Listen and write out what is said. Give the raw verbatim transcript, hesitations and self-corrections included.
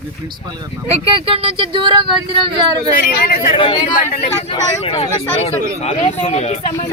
ఎక్కడెక్కడి నుంచి దూరం వచ్చినాం సార్ మేము.